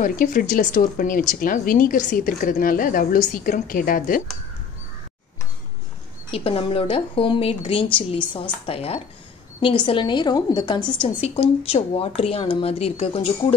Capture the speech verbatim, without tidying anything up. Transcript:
வரைக்கும் ஃப்ரிட்ஜில் ஸ்டோர் பண்ணி வச்சுக்கலாம். வினிகர் சேர்த்துருக்கிறதுனால அது அவ்வளோ சீக்கிரம் கெடாது. இப்போ நம்மளோட homemade green chilli sauce தயார். நீங்கள் சில நேரம் இந்த கன்சிஸ்டன்சி கொஞ்சம் வாட்ரியான மாதிரி இருக்குது, கொஞ்சம் கூட.